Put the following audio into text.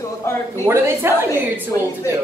Or What are they telling you you're too old to do?